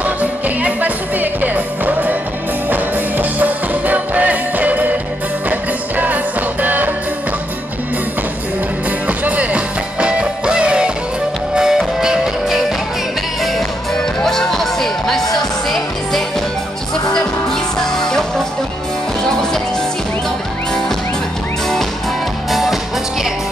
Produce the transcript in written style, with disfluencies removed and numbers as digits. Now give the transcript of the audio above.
Quem é que vai subir aqui? O meu bem querer é triste a saudade. Deixa eu ver. Quem vem, quem vem, quem vem? Eu vou chamar você, mas se você quiser, se você fizer preguiça, eu jogo você de cima, então vem. Onde que é?